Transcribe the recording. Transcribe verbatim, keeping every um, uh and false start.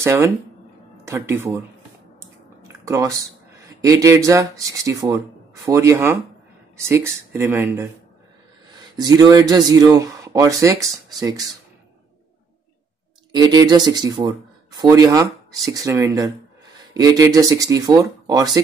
Seven thirty four. Cross eight eight जा sixty four, four यहाँ six remainder. Zero eight जा zero और six six. Eight eight जा sixty four, four यहाँ six remainder. Eight eight जा sixty four और six.